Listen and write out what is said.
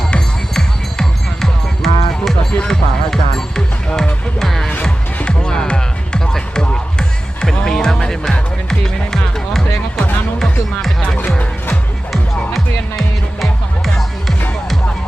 มาทุกอาทิตย์หรือเปล่าอาจารย์ เพิ่งมาครับเพราะว่าตั้งแต่โควิด เป็นปีแล้วไม่ได้มา เป็นปีไม่ได้มาอ๋อแสดงว่าก่อนหน้านู้นก็คือมาประจำเลย นักเรียนในโรงเรียนของอาจารย์กี่คนตอนนี้?